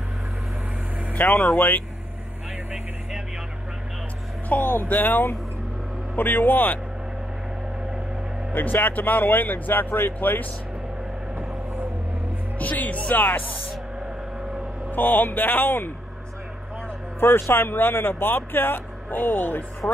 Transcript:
Counterweight. Now you're making it heavy on the front nose. Calm down. What do you want? Exact amount of weight in the exact right place? Jesus! Calm down. First time running a Bobcat? Holy crap.